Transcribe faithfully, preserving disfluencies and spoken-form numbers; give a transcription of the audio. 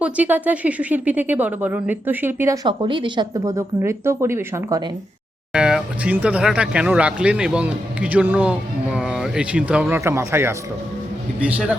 কচিকাঁচা শিশু শিল্পী থেকে বড় বড় নৃত্যশিল্পীরা সকলেই দেশাত্মবোধক নৃত্য পরিবেশন করেন। চিন্তাধারাটা কেন রাখলেন এবং কি জন্য উম, এই চিন্তাভাবনাটা মাথায় আসলো? দেশের।